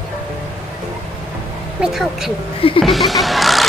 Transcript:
ไม่เท่ากัน